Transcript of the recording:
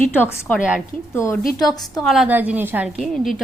Detox করে আর কি। তো ডিটক্স তো আলাদা জিনিস আর কি।